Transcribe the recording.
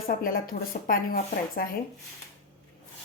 आपल्याला थोडंसं पाणी वापरायचं आहे.